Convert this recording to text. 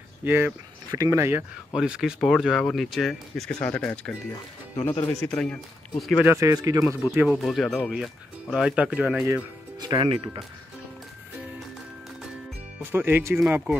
ये फिटिंग बनाई है और इसकी सपोर्ट जो है वो नीचे इसके साथ अटैच कर दिया, दोनों तरफ इसी तरह ही है। उसकी वजह से इसकी जो मजबूती है वो बहुत ज़्यादा हो गई है और आज तक जो है ना ये स्टैंड नहीं टूटा। दोस्तों एक चीज़ मैं आपको।